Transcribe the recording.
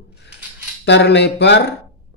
Terlebar.